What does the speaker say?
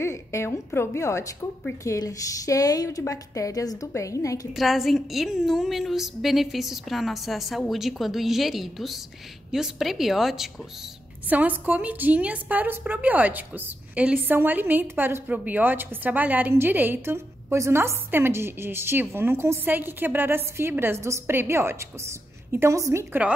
É um probiótico, porque ele é cheio de bactérias do bem, né? Que trazem inúmeros benefícios para a nossa saúde quando ingeridos. E os prebióticos são as comidinhas para os probióticos. Eles são o alimento para os probióticos trabalharem direito, pois o nosso sistema digestivo não consegue quebrar as fibras dos prebióticos. Então, os